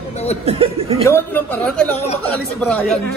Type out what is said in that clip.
Gawan nyo ng paraan, kailangan makaalis si Brian.